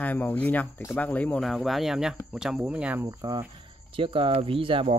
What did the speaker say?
Hai màu như nhau thì các bác lấy màu nào có báo cho em nhá. 140.000 một chiếc ví da bò.